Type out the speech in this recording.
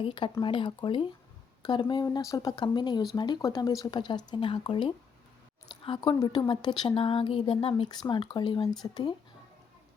Cut ಮಾಡಿ ಹಾಕ್ಕೊಳ್ಳಿ. ಕರಿಬೇವನ್ನ ಸ್ವಲ್ಪ ಕಮ್ಮಿನೇ ಯೂಸ್ ಮಾಡಿ, ಕೊತ್ತಂಬರಿ ಸ್ವಲ್ಪ ಜಾಸ್ತಿನೇ ಹಾಕ್ಕೊಳ್ಳಿ. ಹಾಕ್ಕೊಂಡ್ಬಿಟ್ಟು ಮತ್ತೆ ಚೆನ್ನಾಗಿ ಇದನ್ನು ಮಿಕ್ಸ್ ಮಾಡ್ಕೊಳ್ಳಿ ಒಂದು ಸತಿ.